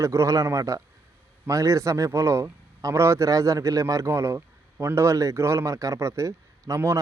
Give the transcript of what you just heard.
గృహలు అనమాట. మంగళగిరి సమీపంలో అమరావతి రాజధానికి వెళ్ళే మార్గంలో ఉండవల్లి గృహాలు మనకు కనపడతాయి. నమూనా.